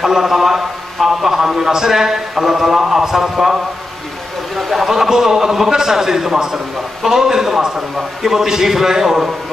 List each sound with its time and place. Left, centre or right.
0.0 s a sound: centre
0.9 s a man's voice: centre
4.6 s a man's voice: centre